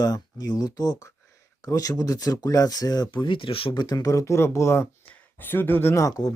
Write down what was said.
І лоток. Коротше, буде циркуляція повітря, щоб температура була всюди одинакова.